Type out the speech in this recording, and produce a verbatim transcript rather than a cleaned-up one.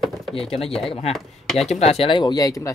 Về cho nó dễ các bạn ha. Và chúng ta sẽ lấy bộ dây chúng ta.